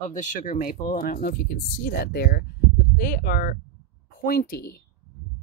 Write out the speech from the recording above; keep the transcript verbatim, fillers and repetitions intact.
of the sugar maple, and I don't know if you can see that there, but they are pointy.